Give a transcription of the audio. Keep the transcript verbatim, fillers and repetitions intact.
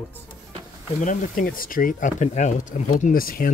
And when I'm lifting it straight up and out, I'm holding this handle.